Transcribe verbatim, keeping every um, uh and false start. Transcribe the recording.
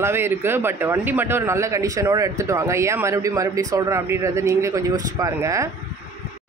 நல்லாவே இருக்குது. பட் வண்டி மட்டும் ஒரு நல்ல கண்டிஷனோடு எடுத்துகிட்டு வாங்க. ஏன் மறுபடியும் மறுபடியும் சொல்கிறேன் அப்படின்றத நீங்களே கொஞ்சம் யோசிச்சு பாருங்கள்.